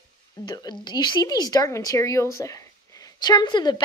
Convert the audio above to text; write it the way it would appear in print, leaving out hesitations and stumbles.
You see these dark materials? Turn to the